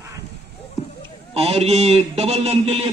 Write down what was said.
और ये double run के लिए।